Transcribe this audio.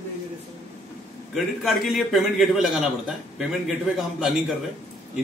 Credit card के लिए payment gateway लगाना पड़ता है। पेमेंट गेटवे का हम प्लानिंग कर रहे हैं।